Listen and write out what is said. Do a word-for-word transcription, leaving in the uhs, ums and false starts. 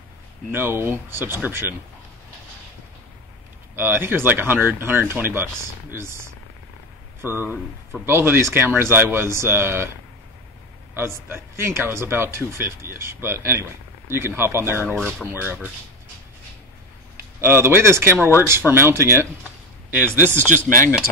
No subscription. Uh, I think it was like a hundred, hundred twenty bucks. It was for, for both of these cameras. I was, uh, I was, I think I was about two fifty-ish. But anyway, you can hop on there and order from wherever. Uh, the way this camera works for mounting it is this is just magnetized.